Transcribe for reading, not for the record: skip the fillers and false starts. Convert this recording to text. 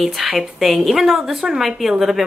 Type thing, even though this one might be a little bit